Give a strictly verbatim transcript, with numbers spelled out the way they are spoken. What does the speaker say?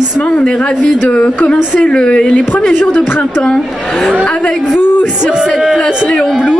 On est ravis de commencer le, les premiers jours de printemps avec vous sur cette place Léon Blum.